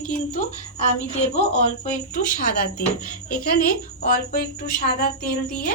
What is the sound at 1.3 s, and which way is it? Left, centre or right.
Speech, left.